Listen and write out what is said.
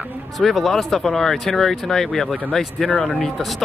So we have a lot of stuff on our itinerary tonight. We have like a nice dinner underneath the stars.